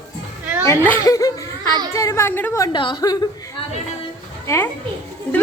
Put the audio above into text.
എന്താ അച്ഛനും അങ്ങോട്ട് പോണ്ടോ? ഏ?